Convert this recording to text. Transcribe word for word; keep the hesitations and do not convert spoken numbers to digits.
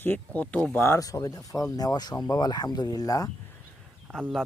কতবার সবেদা ফল নেওয়া সম্ভব। আলহামদুলিল্লাহ, আল্লাহ।